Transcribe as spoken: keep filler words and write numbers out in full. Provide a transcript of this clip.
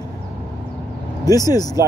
This is like.